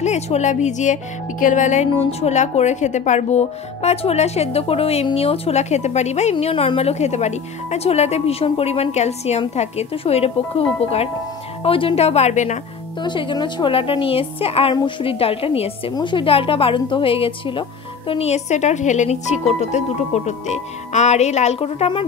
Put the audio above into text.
ছোলা ভিজিয়ে বিকেলবেলায় নুন ছোলা করে খেতে পারবো, বা ছোলা সেদ্ধ করেও এমনিও ছোলা খেতে পারি, বা এমনিও নর্মালও খেতে পারি। আর ছোলাতে ভীষণ পরিমাণ ক্যালসিয়াম থাকে, তো শরীরের পক্ষেও উপকার, ওজনটাও বাড়বে না। তো সেই জন্য ছোলাটা নিয়ে এসছে। আর মুসুরির ডালটা নিয়ে এসছে। মুসুরির ডালটা বাড়ন্ত হয়ে গেছিলো, তো নিয়ে এসছে। এটা ঢেলে নিচ্ছি কোটোতে, দুটো কোটোতে। আর এই লাল কোটোটা আমার